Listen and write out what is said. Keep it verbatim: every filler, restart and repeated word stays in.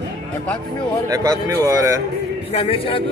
É quatro mil horas. É quatro mil horas, é. Antigamente era.